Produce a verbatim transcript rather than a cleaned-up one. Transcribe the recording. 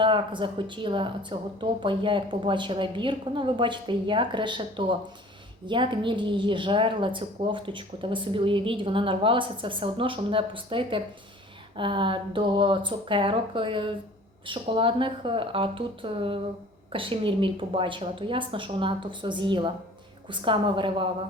Так захотіла цього топа, я як побачила бірку, ну ви бачите, як решето, як міль її жерла, цю кофточку. Та ви собі уявіть, вона нарвалася, це все одно, що мене пустити е, до цукерок е, шоколадних, а тут е, кашемір міль побачила, то ясно, що вона то все з'їла, кусками виривала.